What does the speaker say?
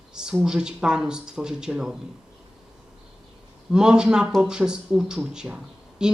Służyć Panu Stworzycielowi. Można poprzez uczucia.